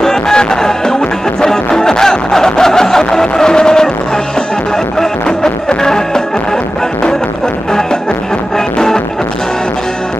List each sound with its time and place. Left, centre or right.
0.0 s music: left
5.8 s music: left
8.5 s music: left